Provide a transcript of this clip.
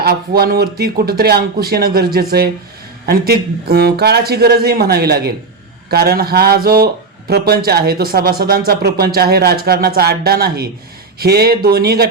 अफवांवरती कुठेतरी अंकुश येणं गरजेचं आहे आणि ती काळाची गरजही म्हणावी लागेल, कारण हा जो प्रपंच आहे तो सभासदांचा प्रपंच आहे, राजकारणाचा अड्डा नाही. हे दोन्ही.